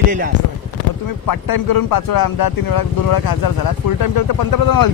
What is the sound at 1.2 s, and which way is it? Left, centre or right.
Speech, left.